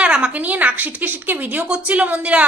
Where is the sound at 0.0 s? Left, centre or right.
Centre.